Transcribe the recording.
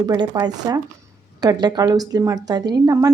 ಬೇಳೆ ಪಾಯಸ, ಕಡಲೆಕಾಳು ಉಸ್ಲಿ ಮಾಡ್ತಾಯಿದ್ದೀನಿ. ನಮ್ಮ.